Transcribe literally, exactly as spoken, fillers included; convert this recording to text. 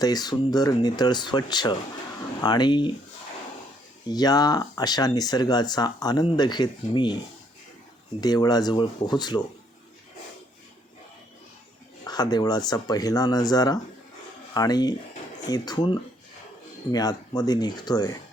ते सुंदर, नितळ, स्वच्छ आणि या अशा निसर्गाचा आनंद घेत मी देवळाजवळ पोहोचलो. हा देवळाचा पहिला नजारा आणि इथून मी आतमध्ये निघतोय.